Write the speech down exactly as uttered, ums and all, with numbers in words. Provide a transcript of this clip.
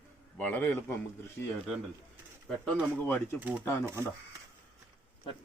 വളരെ എളുപ്പം നമുക്ക് കൃഷി ചെയ്യാൻ കണ്ടല്ലോ. പെട്ടെന്ന് നമുക്ക് വടിച്ച് കൂട്ടാനോ കണ്ടോ.